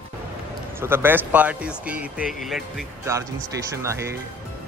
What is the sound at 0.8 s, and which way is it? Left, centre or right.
Speech, centre.